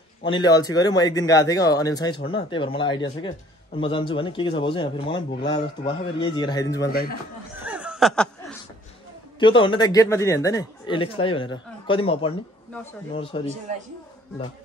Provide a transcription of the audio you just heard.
अनिलले अल्छी गर्यो, म एक दिन गएको थिएँ क्या अनिलसँगै छोड्न, त्यही भएर मलाई आइडिया छ क्या। अनि म जान्छु भने के के छ भाउजू यहाँ, फेरि मलाई पनि भोक लाग्यो जस्तो भयो, फेरि यही झिकेर खाइदिन्छु मैले त। त्यो त हुन्न, त्यहाँ गेटमा दिने हो नि त नि एलेक्सलाई भनेर। कतिमा पढ्ने? नर्सरी। ल।